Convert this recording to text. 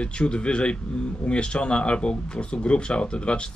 ciut wyżej umieszczona albo po prostu grubsza o te 2-3